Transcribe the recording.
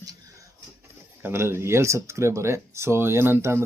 ಯಾಕಂದರೆ real ಸಬ್ಸ್ಕ್ರೈಬರೇ. So ಏನಂತ ಅಂದ್ರೆ.